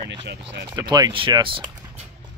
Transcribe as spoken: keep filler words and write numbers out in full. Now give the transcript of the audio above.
They're playing chess.